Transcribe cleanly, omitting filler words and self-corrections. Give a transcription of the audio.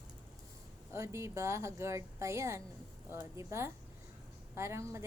O, di ba? Haggard pa yan. O, di ba? Parang